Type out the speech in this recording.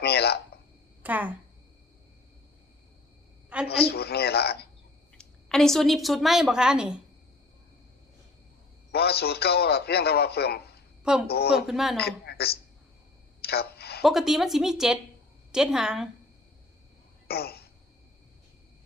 นี่ละ ค่ะ อัน สูตรนี่ละ อันนี้สูตรนี้สูตรใหม่บ่คะนี่ บ่สูตรเก่าล่ะเพียงแต่ว่าเพิ่ม เพิ่มขึ้นมาเนาะ ครับ ปกติมันสิมีเจ็ดหาง